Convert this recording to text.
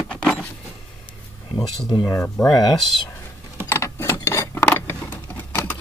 Most of them are brass.